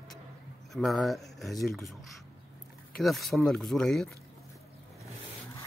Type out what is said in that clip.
مع هذه الجذور. كده فصلنا الجذور اهيت.